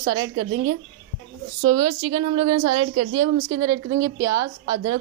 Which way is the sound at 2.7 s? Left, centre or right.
Right.